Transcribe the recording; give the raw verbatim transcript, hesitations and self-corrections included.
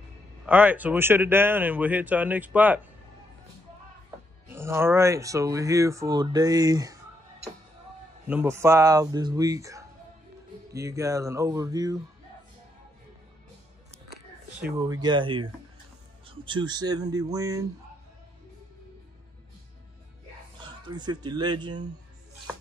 All right, so we'll shut it down and we'll head to our next spot. All right, so we're here for day number five this week. Give you guys an overview. Let's see what we got here. Some two seventy Win, three fifty Legend.